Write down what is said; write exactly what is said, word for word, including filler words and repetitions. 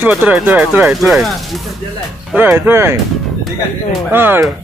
Cuba try, try, try, try. Try, try. Ha.